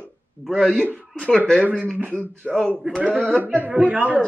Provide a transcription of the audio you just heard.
Bruh, you for heavy joke, bruh. You really.